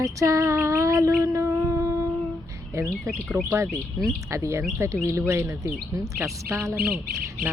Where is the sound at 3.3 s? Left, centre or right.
Right.